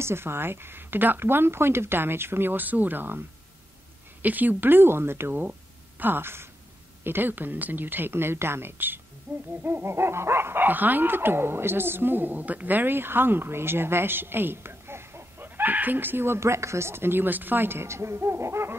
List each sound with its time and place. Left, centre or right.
0.0 s speech: right